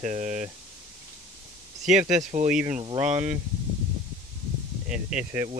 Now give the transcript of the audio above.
To see if this will even run, if it